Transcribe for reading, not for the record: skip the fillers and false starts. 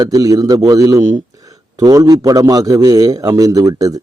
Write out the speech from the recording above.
இருந்தபோதிலும் தோல்வி படமாகவே அமைந்துவிட்டது.